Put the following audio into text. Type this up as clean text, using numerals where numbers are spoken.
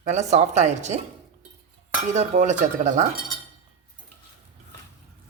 நல்லா சாஃப்ட் ஆயிடுச்சு. இதை ஒரு பவுலில் சேர்த்துக்கிடலாம்.